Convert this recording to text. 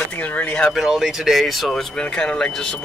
Nothing has really happened all day today, so it's been kind of like just a